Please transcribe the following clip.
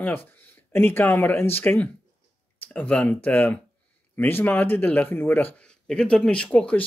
Af in die kamer inskyn, want mense maar altyd 'n lig nodig. Ek het tot my skok.